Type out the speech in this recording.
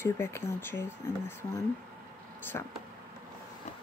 Two Becky Lynches in this one. So.